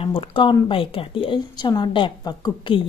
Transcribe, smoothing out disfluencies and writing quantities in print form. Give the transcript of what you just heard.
Một con bày cả đĩa cho nó đẹp và cực kỳ.